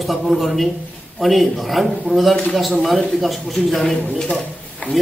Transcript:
व्यवस्थापन गर्ने अनि धरानको पूर्वाधार विकास र मानव विकास कसरी जाने भन्ने त।